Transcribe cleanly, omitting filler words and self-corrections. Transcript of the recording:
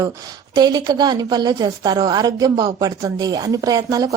తేలికగా అన్ని పనులు చేస్తారు. ఆరోగ్యం బాగుపడుతుంది. అన్ని ప్రయత్నాలు.